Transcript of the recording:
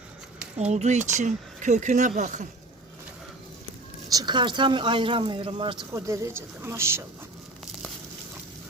Olduğu için köküne bakın. Çıkartamıyorum, ayıramıyorum artık o derecede maşallah.